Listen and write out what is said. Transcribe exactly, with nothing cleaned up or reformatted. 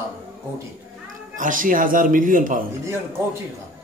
কোটি। আশি হাজার million pound. Million কোটি।